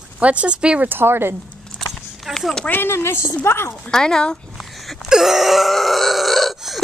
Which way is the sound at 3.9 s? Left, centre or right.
Centre.